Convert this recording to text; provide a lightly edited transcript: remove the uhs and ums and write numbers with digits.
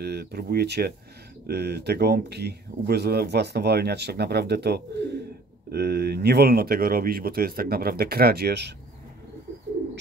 Próbujecie te gołąbki ubezwłasnowolniać, tak naprawdę to nie wolno tego robić, bo to jest tak naprawdę kradzież.